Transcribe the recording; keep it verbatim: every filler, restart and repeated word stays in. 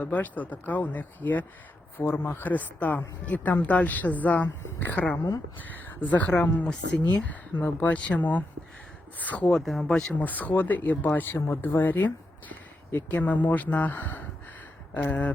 Бачите, така у них є форма хреста. І там далі за храмом, за храмом у стіні ми бачимо сходи. Ми бачимо сходи і бачимо двері, якими можна е,